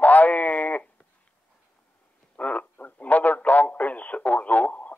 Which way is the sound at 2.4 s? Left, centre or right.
Left.